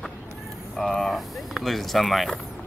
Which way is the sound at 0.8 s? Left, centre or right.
Centre.